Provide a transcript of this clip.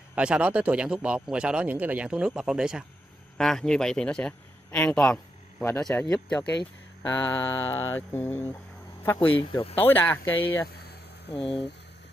Rồi sau đó tới thừa dạng thuốc bột, rồi sau đó những cái là dạng thuốc nước bà con để sau. Như vậy thì nó sẽ an toàn và nó sẽ giúp cho cái phát huy được tối đa cái.